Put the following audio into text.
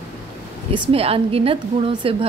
इसमें अनगिनत गुणों से।